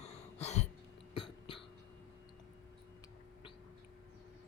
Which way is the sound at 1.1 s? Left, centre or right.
Left.